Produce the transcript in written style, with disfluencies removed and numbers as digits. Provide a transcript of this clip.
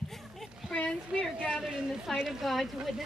Friends, we are gathered in the sight of God to witness.